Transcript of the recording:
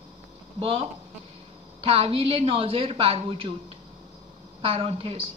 با تأویل ناظر بر وجود پرانتز.